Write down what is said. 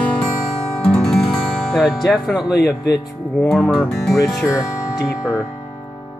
Definitely a bit warmer, richer, deeper.